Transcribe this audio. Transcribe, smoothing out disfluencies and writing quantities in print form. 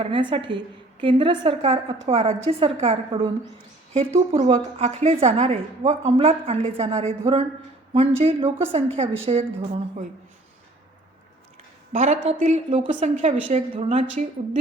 करण्यासाठी केंद्र सरकार अथवा राज्य सरकारकडून हेतुपूर्वक आखले जाणारे व अंमलात आणले जाणारे धोरण म्हणजे लोकसंख्याविषयक धोरण होय. भारतातील लोकसंख्याविषयक धोरणाची.